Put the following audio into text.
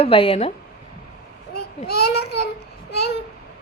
భయ్యనా? నేను.